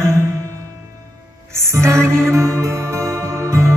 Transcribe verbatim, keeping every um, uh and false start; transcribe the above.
Встанем.